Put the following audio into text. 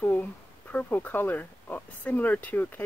Purple color, similar to